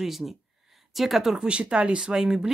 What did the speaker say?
Жизни. Те, которых вы считали своими